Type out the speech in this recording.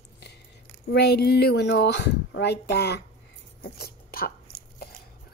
Ray Luinor, right there. Let's pop.